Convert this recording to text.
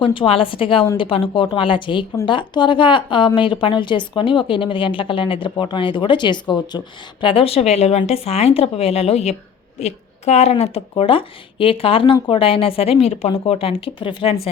కొంచెం అలసటగా ఉంది పనుకోవటం, అలా చేయకుండా త్వరగా మీరు పనులు చేసుకొని ఒక 8 గంటలకల్లా నిద్రపోవటం అనేది కూడా చేసుకోవచ్చు. ప్రదోష వేళలో అంటే సాయంత్రపు వేళలో ఎకారణతకు కూడా ఏ కారణం కూడా అయినా సరే మీరు పనుకోవటానికి ప్రిఫరెన్స్.